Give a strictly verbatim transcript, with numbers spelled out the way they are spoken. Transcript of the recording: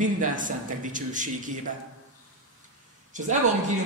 Minden szentek dicsőségébe. És az evangélium